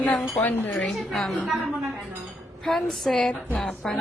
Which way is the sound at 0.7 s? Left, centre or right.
Centre.